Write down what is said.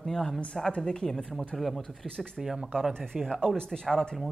إياها من الساعات الذكية مثل موتورولا موتو 360 أيام قارنتها فيها، أو الاستشعارات الموجودة.